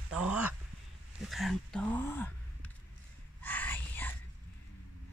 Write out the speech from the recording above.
ตอ อยู่ข้างตอ ไอ้ยะ